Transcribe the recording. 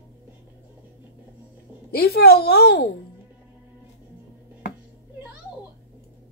Leave her alone. No!